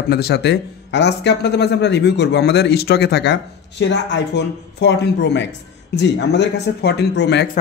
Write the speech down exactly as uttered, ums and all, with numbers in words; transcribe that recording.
আপনাদের সাথে। আর আজকে আপনাদের মাঝে আমরা রিভিউ করব আমাদের স্টকে থাকা সেরা iPhone fourteen pro max. জি, আমাদের কাছে fourteen pro max.